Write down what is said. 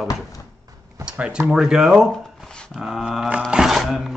Salvager. All right, two more to go.